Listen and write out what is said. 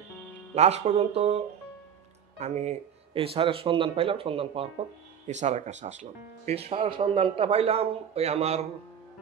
Last পর্যন্ত আমি এই স্যারের সন্ধান পাইলাম। সন্ধান পাওয়ার পর এই স্যারের কাছে আসলাম। এই স্যারের সন্ধানটা পাইলাম ওই আমার।